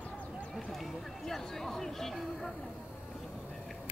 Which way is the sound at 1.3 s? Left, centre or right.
Centre.